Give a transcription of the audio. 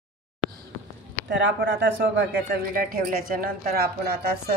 तर आपण आता सौभाग्याचा विडा ठेवल्याच्या नंतर आपण आता.